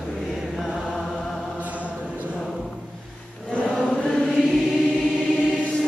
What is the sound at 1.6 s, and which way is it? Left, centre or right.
Chant, right.